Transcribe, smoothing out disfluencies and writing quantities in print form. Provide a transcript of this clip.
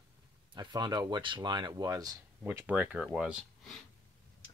I found out which line it was, which breaker it was.